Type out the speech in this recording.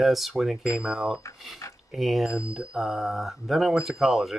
when it came out. And then I went to college.